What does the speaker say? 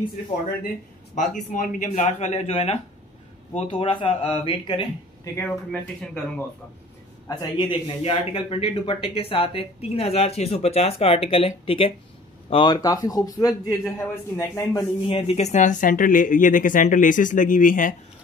सिर्फ ऑर्डर दें, बाकी small medium large वाले जो है ना वो थोड़ा सा वेट करें, ठीक है, वो फिर मैं सेक्शन करूंगा उसका। अच्छा ये देख लें, ये आर्टिकल प्रिंटेड दुपट्टे के साथ है, 3650 का आर्टिकल है, ठीक है। और काफ़ी खूबसूरत ये जो है वो इसकी नेकलाइन बनी हुई है, ठीक है। इस तरह से सेंटर ये देखें सेंटर लेसेस लगी हुई हैं।